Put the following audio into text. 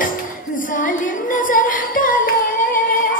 जालिम नजर हटा ले।